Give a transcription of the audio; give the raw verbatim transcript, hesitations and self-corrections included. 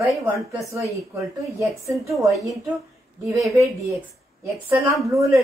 By one plus y equal to x into y into dy by dx. X எல்லாம் ப்ளூவில்.